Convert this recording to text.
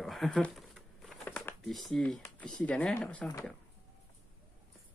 PC macam mana nak pasang sekejap.